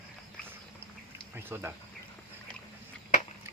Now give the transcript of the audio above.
Ay, soda.